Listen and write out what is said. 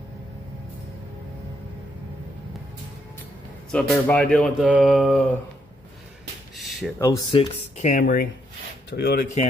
What's up, everybody? Dealing with the shit 06 Camry, Toyota Camry.